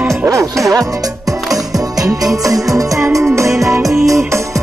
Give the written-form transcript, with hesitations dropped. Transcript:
哦，是哦。偏偏春风等袂来。